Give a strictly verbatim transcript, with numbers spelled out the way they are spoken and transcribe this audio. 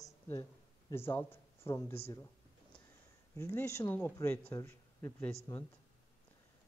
The result from the zero. Relational operator replacement.